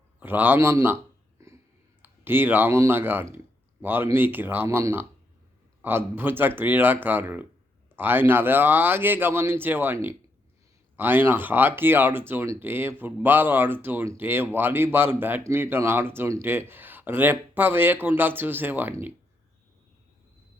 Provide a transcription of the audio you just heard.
Ramanna, T Ramanna గారు, వాల్మీకి రామన్న అద్భుత క్రీడాకారుడు. ఆయన అలాగే గమనించేవాడిని. ఆయన హాకీ ఆడుతూ ఉంటే, ఫుట్బాల్ ఆడుతూ ఉంటే, వాలీబాల్, బ్యాడ్మింటన్ ఆడుతూ ఉంటే రెప్ప వేయకుండా చూసేవాడిని.